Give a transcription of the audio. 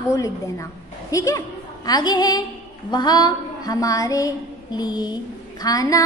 वो लिख देना, ठीक है। आगे है वह हमारे लिए खाना।